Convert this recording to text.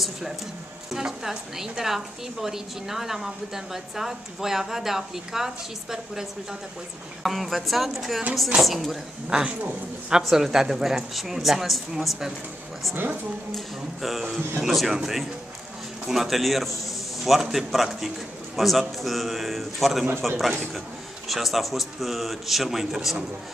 Suflet. Ce aș putea spune? Interactiv, original, am avut de învățat, voi avea de aplicat și sper cu rezultate pozitive. Am învățat că nu sunt singură. Ah, absolut adevărat. Și mulțumesc frumos pentru asta. Bună ziua întâi. Un atelier foarte practic, bazat foarte mult pe practică. Și asta a fost cel mai interesant.